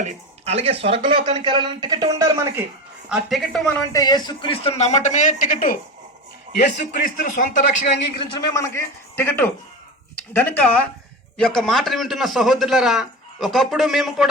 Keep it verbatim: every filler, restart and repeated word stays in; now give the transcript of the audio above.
అలాగే స్వర్గలోకానికి వెళ్ళాలని టికెట్ ఉండాలి మనకి. ఆ టికెట్ మనం అంటే యేసుక్రీస్తుని నమ్మటమే టికెట్, యేసుక్రీస్తుని సొంత రక్షగా అంగీకరించడమే మనకి టికెట్. కనుక ఈ యొక్క మాటలు వింటున్న సహోదరులరా, ఒకప్పుడు మేము కూడా.